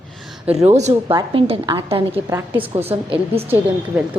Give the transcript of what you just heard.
రోజు బ్యాడ్మింటన్ ఆడటానికి ప్రాక్టీస్ కోసం ఎల్బీ స్టేడియంకి వెళ్తూ.